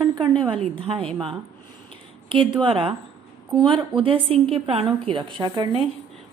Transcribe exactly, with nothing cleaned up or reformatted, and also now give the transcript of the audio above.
करने वाली धायमा के द्वारा कुंवर उदय सिंह के प्राणों की रक्षा करने।